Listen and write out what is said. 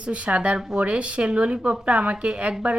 সাদার পরে সে ললিপপটা আমাকে একবার।